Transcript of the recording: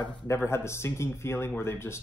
I've never had the sinking feeling where they've just